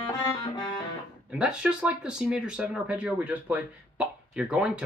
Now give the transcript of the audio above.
And that's just like the C major 7 arpeggio we just played, but you're going to